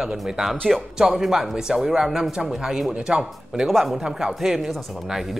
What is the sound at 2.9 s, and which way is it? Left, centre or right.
Speech, right.